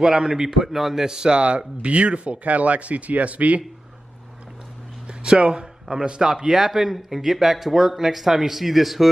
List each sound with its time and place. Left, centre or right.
0.0 s a man's voice: centre
1.0 s speech: centre; by 3.6 s right
5.0 s a man's voice: right; by 9.1 s centre